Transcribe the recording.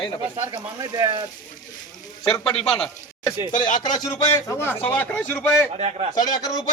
सारखा मान नाही द्या. शरद पाटील पाना. चला, 1100 रुपये, 1125 रुपये, 11.5 रुपये.